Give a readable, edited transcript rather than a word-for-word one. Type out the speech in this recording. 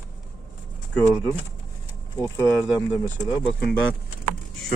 Gördüm. Oto Erdem'de mesela. Bakın ben